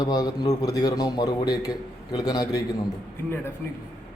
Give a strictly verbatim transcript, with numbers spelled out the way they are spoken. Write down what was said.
ഭാഗത്തുനിന്നുള്ള ഒരു പ്രതികരണവും മറുപടിയൊക്കെ കേൾക്കാൻ ആഗ്രഹിക്കുന്നുണ്ടോ? പിന്നെ, ഡെഫിനറ്റ്ലി.